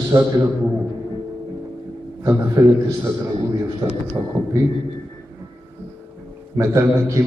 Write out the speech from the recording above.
Σάτυρα που θα αναφέρεται στα τραγούδια αυτά που θα έχω πει. Μετά ένα κείμενο.